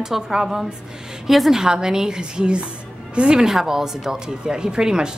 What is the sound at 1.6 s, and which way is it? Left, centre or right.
Speech, centre.